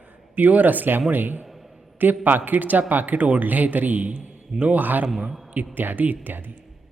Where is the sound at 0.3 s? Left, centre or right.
Right.